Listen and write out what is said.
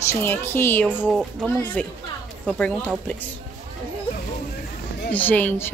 Tinha aqui, eu vou... Vamos ver. Vou perguntar o preço. Gente,